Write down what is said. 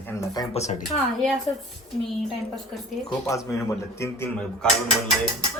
ह्यांना टाइमपाससाठी. हा, हे असंच मी टाइमपास करते. खूप आज मेनू बनलं, तीन तीन कालवण बनलंय.